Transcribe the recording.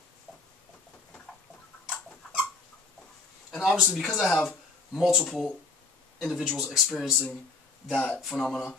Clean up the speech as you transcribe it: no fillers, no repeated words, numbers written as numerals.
And obviously, because I have multiple individuals experiencing that phenomena,